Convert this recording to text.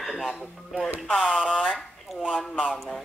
Apple support. All right, one moment.